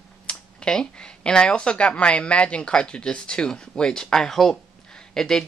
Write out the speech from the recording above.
Okay, and I also got my Inmagine cartridges too, which I hope if they